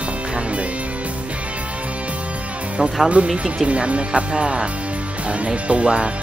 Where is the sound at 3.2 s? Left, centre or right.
Right.